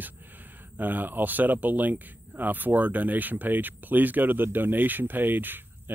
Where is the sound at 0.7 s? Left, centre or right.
Right.